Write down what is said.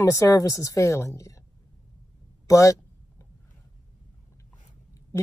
Service is failing you. But you